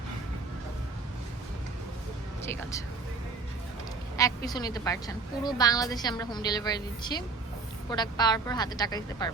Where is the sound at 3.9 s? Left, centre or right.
Centre.